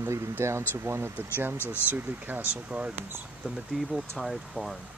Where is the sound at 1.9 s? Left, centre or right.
Right.